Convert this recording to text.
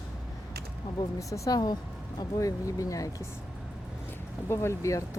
Або в Місісагу, або в Єбіня якийсь, або в Альберту.